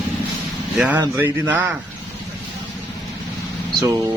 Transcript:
Yan, ready na. So,